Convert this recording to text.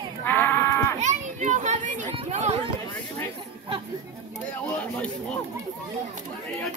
And you don't have any guns.